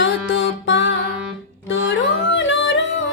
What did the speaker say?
শতপা তরুণ।